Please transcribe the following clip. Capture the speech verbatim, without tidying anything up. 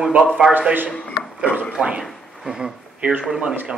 We bought the fire station, there was a plan. Mm-hmm. Here's where the money's coming.